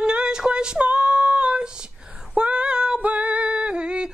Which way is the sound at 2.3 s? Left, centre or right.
Right.